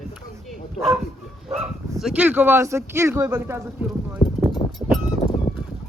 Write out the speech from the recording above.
За кілько ви берете за фіру гною?